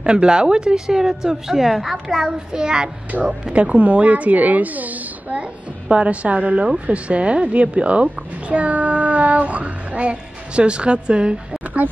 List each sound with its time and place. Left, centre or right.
0.0 s speech: centre
2.3 s a woman's voice: centre
11.6 s speech: right